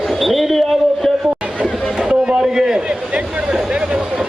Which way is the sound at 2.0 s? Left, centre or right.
Right.